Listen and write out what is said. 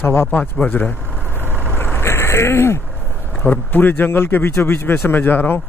5:15 बज रहे हैं और पूरे जंगल के बीचों बीच में से मैं जा रहा हूँ।